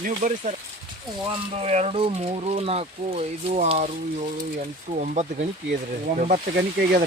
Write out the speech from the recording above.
ನೀವು ಬರ್ರಿ ಸರ್. 1, 2, 3, 4, 5, 6, 7, 8, 9 ಗಣಿಕೆ ಇದ್ರಿ. 9 ಗಣಿಕೆ ಆಗ್ಯದ.